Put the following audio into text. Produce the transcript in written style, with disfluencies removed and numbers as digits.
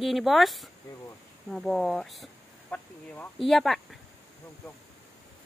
Ini, Bos. Oke, Bos. Oh, Bos. Cepat tinggi, Mak. Iya, Pak.